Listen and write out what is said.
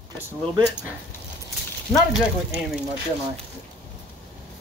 Just a little bit. Not exactly aiming much, am I?